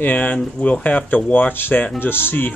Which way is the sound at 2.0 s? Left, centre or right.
Left.